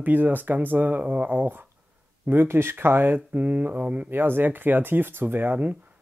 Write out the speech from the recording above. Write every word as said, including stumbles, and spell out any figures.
Bietet das Ganze äh, auch Möglichkeiten, ähm, ja, sehr kreativ zu werden.